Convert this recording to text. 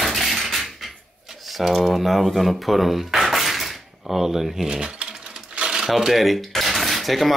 So now we're gonna put them all in here. Help Daddy. Take them out.